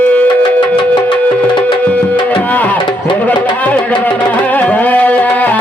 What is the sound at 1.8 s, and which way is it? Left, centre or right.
Tabla, left.